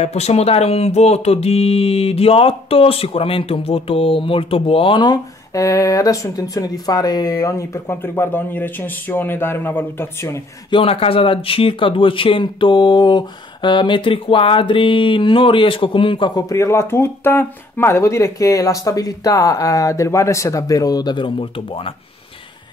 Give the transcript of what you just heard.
Possiamo dare un voto di 8, sicuramente un voto molto buono. Adesso ho intenzione di fare per quanto riguarda ogni recensione, dare una valutazione. Io ho una casa da circa 200 metri quadri, non riesco comunque a coprirla tutta, ma devo dire che la stabilità del wireless è davvero, davvero molto buona.